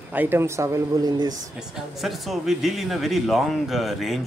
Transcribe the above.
Items available in this? Yes, sir. So we deal in a very long range.